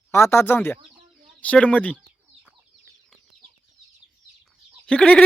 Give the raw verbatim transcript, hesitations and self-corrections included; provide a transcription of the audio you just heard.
आत आत जाऊन द्या शेडमध्ये. इकडे इकडे.